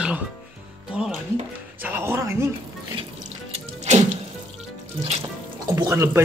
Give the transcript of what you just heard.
Tolol anjing, salah orang anjing. Aku bukan lebay.